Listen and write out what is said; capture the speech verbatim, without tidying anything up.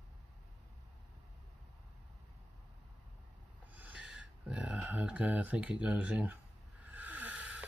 Yeah, okay, I think it goes in.